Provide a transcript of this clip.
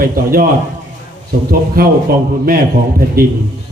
ไปต่อยอด สมทบเข้ากองทุนแม่ของแผ่นดิน